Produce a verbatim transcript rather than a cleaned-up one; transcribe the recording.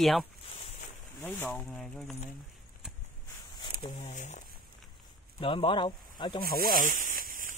Gì không? Lấy đồ nghề coi giùm em. Đồ nghề. Đồ em bỏ đâu? Ở trong hũ ừ.